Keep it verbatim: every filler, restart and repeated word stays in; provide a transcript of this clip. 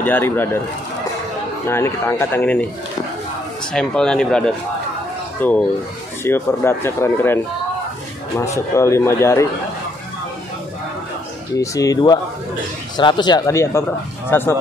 Jari brother. Nah ini kita angkat yang ini nih, sampelnya nih brother. Tuh silver dartnya keren-keren. Masuk ke lima jari. Isi dua seratus ya tadi apa bro? seratus lima.